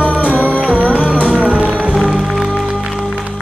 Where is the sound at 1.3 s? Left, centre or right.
Right.